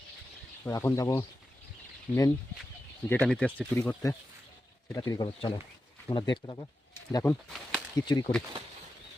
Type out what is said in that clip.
তো এখন যাব মেন যেটা নিতে এসছে চুরি করতে, সেটা চুরি করবো। চলো তোমরা দেখতে থাকো, দেখুন কী চুরি করি।